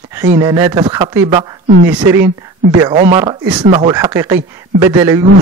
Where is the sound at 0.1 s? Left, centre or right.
Centre.